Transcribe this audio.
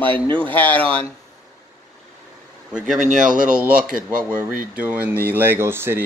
My new hat on. We're giving you a little look at what we're redoing the Lego City.